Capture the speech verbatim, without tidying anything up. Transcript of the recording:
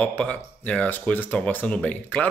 É, as coisas estão avançando bem. Claro.